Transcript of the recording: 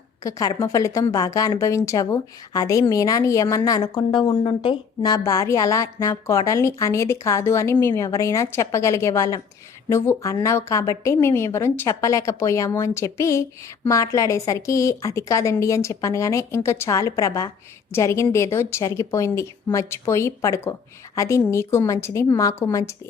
కర్మ ఫలితం బాగా అనుభవించావు. అదే మీనాని ఏమన్నా అనకుండా ఉండుంటే నా భార్య అలా నా కోడల్ని అనేది కాదు అని మేము ఎవరైనా చెప్పగలిగే వాళ్ళం. నువ్వు అన్నావు కాబట్టి మేము ఎవరూ చెప్పలేకపోయాము అని చెప్పి మాట్లాడేసరికి అది కాదండి అని చెప్పనగానే ఇంకా చాలు ప్రభ, జరిగిందేదో జరిగిపోయింది, మర్చిపోయి పడుకో, అది నీకు మంచిది మాకు మంచిది.